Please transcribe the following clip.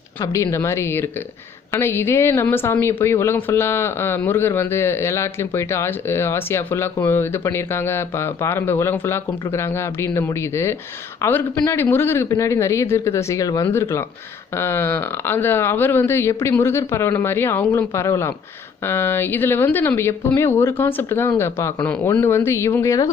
அப்படின்ற மாதிரி இருக்குது. ஆனால் இதே நம்ம சாமியை போய் உலகம் ஃபுல்லாக முருகர் வந்து எல்லா இடத்துலையும் போயிட்டு ஆசியா ஃபுல்லாக இது பண்ணியிருக்காங்க, பாரம்பரிய உலகம் ஃபுல்லாக கும்பிட்டுருக்குறாங்க அப்படின்னு முடியுது. அவருக்கு பின்னாடி, முருகருக்கு பின்னாடி நிறைய தீர்க்கதரிசிகள் வந்திருக்கலாம். அந்த அவர் வந்து எப்படி முருகர் பரவுன மாதிரி அவங்களும் பரவலாம். இதில் வந்து நம்ம எப்பவுமே ஒரு கான்செப்ட் தான் அங்கே பார்க்கணும். ஒன்று வந்து இவங்க ஏதாவது